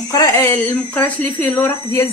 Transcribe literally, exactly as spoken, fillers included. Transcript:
المقراش اللي فيه الوراق ديال.